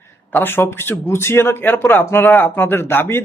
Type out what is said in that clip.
তারা সবকিছু গুছিয়ে নেক, এরপর আপনারা আপনাদের দাবি।